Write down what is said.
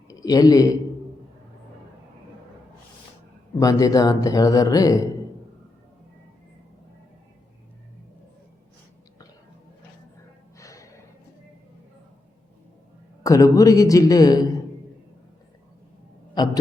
ಎಲ್ಲಿ ಬಂದಿದೆ ಅಂತ ಹೇಳಿದ್ರಿ, ಕಲಬುರಗಿ ಜಿಲ್ಲೆ.